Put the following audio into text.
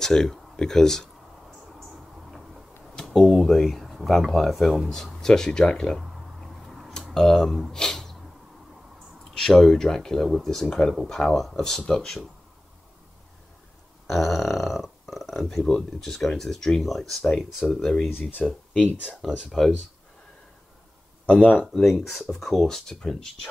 Too, because all the vampire films, especially Dracula, show Dracula with this incredible power of seduction. And people just go into this dreamlike state so that they're easy to eat, I suppose. And that links, of course, to Prince